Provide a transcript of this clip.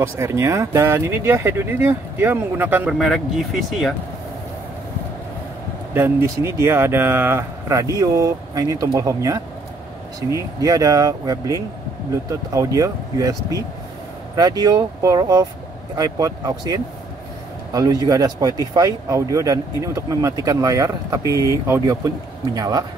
Air-nya. Dan ini dia head unitnya, dia menggunakan bermerek JVC ya. Dan di sini dia ada radio. Nah, ini tombol home-nya. Di sini dia ada weblink, Bluetooth audio, USB, radio, power off, iPod, aux in. Lalu juga ada Spotify, audio, dan ini untuk mematikan layar, tapi audio pun menyala.